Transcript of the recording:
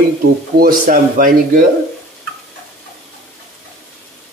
Going to pour some vinegar.